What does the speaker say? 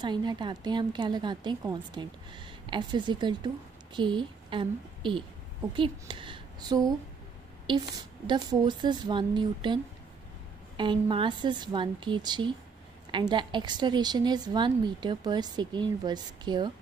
Sign हटाते हैं, हम क्या लगाते हैं? Constant. F is equal to KMA. Okay, so if the force is 1 Newton and mass is 1 kg and the acceleration is 1 meter per second inverse square.